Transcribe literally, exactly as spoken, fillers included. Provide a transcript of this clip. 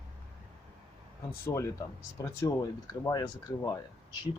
Консолі там спрацьовує, відкриває, закриває. Чітко.